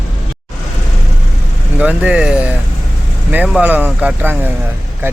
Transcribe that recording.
இங்கே வந்து மேம்பாலம் கட்டுறாங்க.